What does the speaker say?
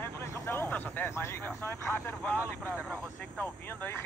Contra essa tese. Uma reflexão aí pro intervalo, para você que está ouvindo aí.